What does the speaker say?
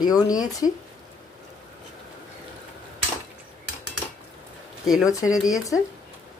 নিয়েছি, তেলও ছেড়ে দিয়েছে।